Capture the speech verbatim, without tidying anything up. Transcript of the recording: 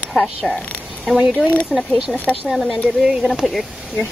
Pressure. And when you're doing this in a patient, especially on the mandibular, you're gonna put your, your